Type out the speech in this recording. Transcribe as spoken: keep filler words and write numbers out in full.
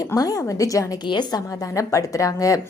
மாயா வந்து ஜானகியை சமாதானப்படுத்துறாங்க.